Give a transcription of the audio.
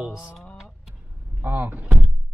Oh.